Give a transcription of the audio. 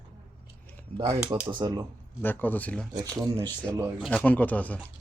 আগে কত ছিল? দেখ কত ছিল। 119 ছিল আগে। এখন কত আছে?